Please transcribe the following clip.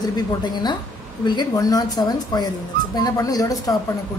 திருப்பி போட்டிங்கன்னா you will get 107 square units. இப்போ என்ன பண்ணணும்? இதோட ஸ்டாப் பண்ணக்கூடாது.